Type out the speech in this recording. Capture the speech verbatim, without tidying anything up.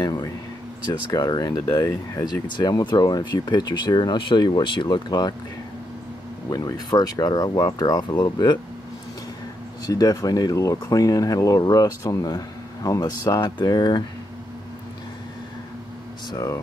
And we just got her in today. As you can see, I'm gonna throw in a few pictures here and I'll show you what she looked like when we first got her. I wiped her off a little bit. She definitely needed a little cleaning, had a little rust on the on the side there. So.